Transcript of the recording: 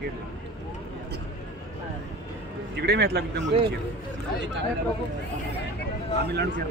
तिकडे मॅच लागली मुलींची. तामिळनाडू.